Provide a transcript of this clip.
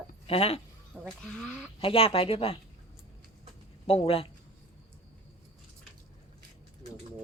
ฮะ หมูกระทะ ให้ย่าไปด้วยป่ะ ปู่ล่ะ